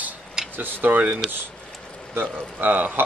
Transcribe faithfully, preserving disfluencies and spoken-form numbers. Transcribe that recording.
Just throw it in this the uh, hot.